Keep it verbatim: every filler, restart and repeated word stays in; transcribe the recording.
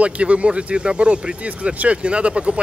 Вы можете, наоборот, прийти и сказать: шеф, не надо покупать.